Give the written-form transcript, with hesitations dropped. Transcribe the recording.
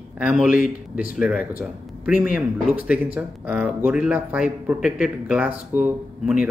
AMOLED display रहेको छ। Premium looks देखिन्छ। गोरिल्ला 5 प्रोटेक्टेड ग्लासको मुनि।